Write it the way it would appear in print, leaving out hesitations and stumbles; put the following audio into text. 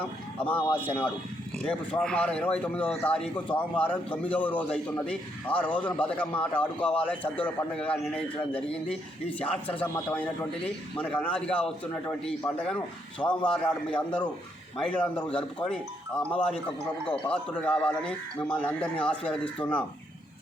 అమావాస్య నాడు రేపు సోమవారం 29వ తారీఖు సోమవారం 9వ రోజు అవుతున్నది. ఆ రోజున బతుకమ్మ ఆట ఆడుకోవాలి. సద్దుల పండుగగా నిర్ణయించడం జరిగింది. ఇది శాస్త్ర సమ్మతమైనటువంటిది. మనకు అనాదిగా వస్తున్నటువంటి ఈ పండుగను సోమవారం నాడు మీరు అందరూ మహిళలందరూ జరుపుకొని ఆ అమ్మవారి యొక్క కృపకు పాత్రులు కావాలని మిమ్మల్ని అందరినీ ఆశీర్వదిస్తున్నాం.